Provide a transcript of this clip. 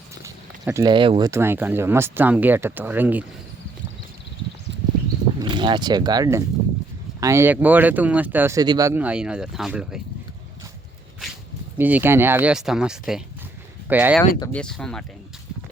એટલે એવું હતું અહીં કણ. જો મસ્ત આમ ગેટ હતો રંગીન. અને આ છે ગાર્ડન. અહીં એક બોર્ડ હતું મસ્ત ઔષધિ બાગનું. આ એનો થાંભલો હોય, બીજી કાંઈ નહીં. આ વ્યવસ્થા મસ્ત છે, કોઈ આવ્યા હોય ને તો બેસવા માટે.